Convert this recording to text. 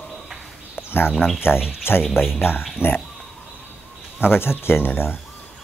งามน้ำใจใช่ใบหน้าเนี่ย มันก็ชัดเจนอยู่แล้ว